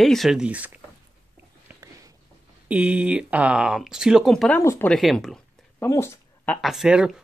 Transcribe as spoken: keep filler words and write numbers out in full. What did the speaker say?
Laserdisc. Y uh, si lo comparamos, por ejemplo, vamos a hacer